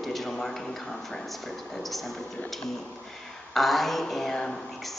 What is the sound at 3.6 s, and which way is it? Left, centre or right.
Speech, centre.